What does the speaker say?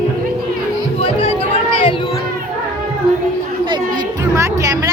কোথায় তোমার বেলুন? এই বিট্টুর মা ক্যামেরা।